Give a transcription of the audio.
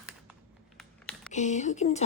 이렇게 흑임자.